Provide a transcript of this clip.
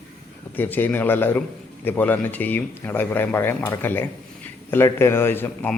തീർച്ചയായും നിങ്ങളെല്ലാവരും ഇതേപോലെ തന്നെ ചെയ്യും. നിങ്ങളുടെ അഭിപ്രായം പറയാൻ മറക്കല്ലേ. എല്ലാം ഇട്ട് കഴിഞ്ഞ ശേഷം.